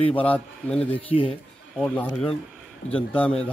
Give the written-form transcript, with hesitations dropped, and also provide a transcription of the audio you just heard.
बारात मैंने देखी है और नाहरगढ़ जनता में।